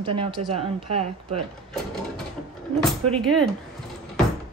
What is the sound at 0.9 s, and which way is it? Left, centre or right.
Speech, right.